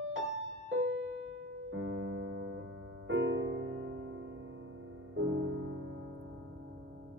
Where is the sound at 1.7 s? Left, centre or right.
Right.